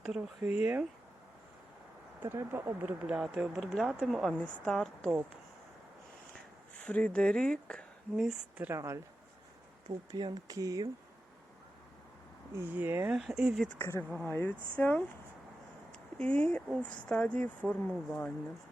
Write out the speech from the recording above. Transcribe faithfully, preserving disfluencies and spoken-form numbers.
Трохи є. Треба обробляти. Оброблятиму Амістар Топ. Фрідерік Містраль. Пуп'янків є і відкриваються, і у стадії формування.